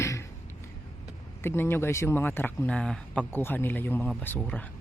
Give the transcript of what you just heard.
Tignan nyo guys yung mga truck na pagkuha nila yung mga basura.